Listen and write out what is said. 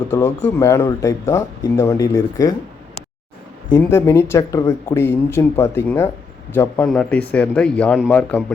பொறுத்தளவுக்கு manual type தான் இந்த வண்டியில் இருக்குது. இந்த மினி டிராக்டர் இருக்கக்கூடிய இன்ஜின் பார்த்திங்கன்னா ஜப்பான் நாட்டை சேர்ந்த யான்மார் கம்பெனி.